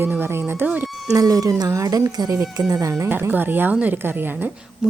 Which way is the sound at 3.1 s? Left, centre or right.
Right.